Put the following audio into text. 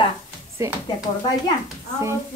Sí. ¿Te acordás ya? Sí.